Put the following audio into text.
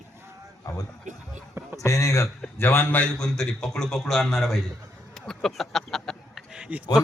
अहो ते नाही का, जवान पाहिजे कोणतरी, पकडू पकडू आणणारा पाहिजे.